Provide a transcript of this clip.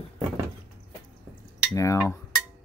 Now,